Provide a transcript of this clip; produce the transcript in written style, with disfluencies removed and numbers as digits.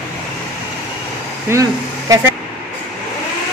कैसा?